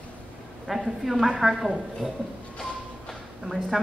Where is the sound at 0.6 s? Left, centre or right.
Centre.